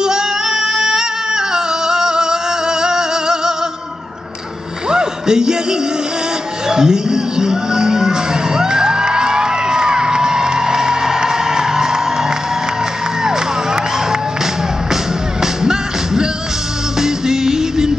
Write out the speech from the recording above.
Yeah, yeah, yeah, yeah. My love is the evening.